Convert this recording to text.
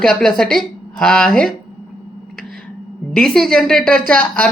आपल्यासाठी हा आहे. DC जनरेटरच्या.